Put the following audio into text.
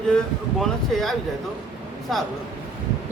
જે બોનસ છે એ આવી જાય તો સારું એમ.